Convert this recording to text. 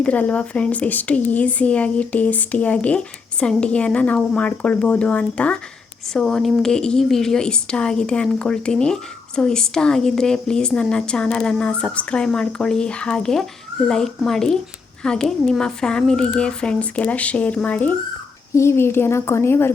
ಇದ್ರಲ್ವ friends, ಎಷ್ಟು ಈಸಿಯಾಗಿ ಟೇಸ್ಟಿಯಾಗಿ ಸಂಡಿಗೆಯನ್ನು ನಾವು ಮಾಡ್ಕೊಳ್ಬೋದು ಅಂತ. ಸೊ ನಿಮಗೆ ಈ ವಿಡಿಯೋ ಇಷ್ಟ ಆಗಿದೆ ಅಂದ್ಕೊಳ್ತೀನಿ. ಸೊ ಇಷ್ಟ ಆಗಿದ್ದರೆ ಪ್ಲೀಸ್ ನನ್ನ ಚಾನಲನ್ನು ಸಬ್ಸ್ಕ್ರೈಬ್ ಮಾಡ್ಕೊಳ್ಳಿ, ಹಾಗೆ ಲೈಕ್ ಮಾಡಿ, ಹಾಗೆ ನಿಮ್ಮ ಫ್ಯಾಮಿಲಿಗೆ ಫ್ರೆಂಡ್ಸ್ಗೆಲ್ಲ ಶೇರ್ ಮಾಡಿ. ಈ ವಿಡಿಯೋನ ಕೊನೆವರೆಗೂ.